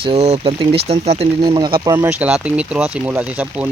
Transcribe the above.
So planting distance natin din mga ka-farmers, kalahating metro ha, simula sa isang puno.